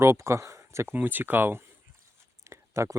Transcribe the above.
Обробка, це кому цікаво. Так.